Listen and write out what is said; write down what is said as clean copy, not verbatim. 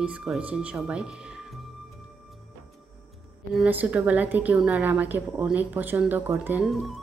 Miss করেছেন সবাই, কেননা ছোটোবেলা থেকে ওনারা আমাকে অনেক পছন্দ করতেন।